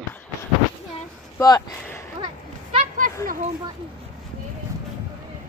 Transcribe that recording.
Yes. But Stop pressing the home button.